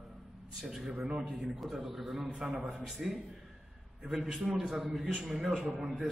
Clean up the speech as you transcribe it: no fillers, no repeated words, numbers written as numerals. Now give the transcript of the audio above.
της ΕΠΣ Γρεβενών και γενικότερα των Γρεβενών θα αναβαθμιστεί. Ευελπιστούμε ότι θα δημιουργήσουμε νέους προπονητές.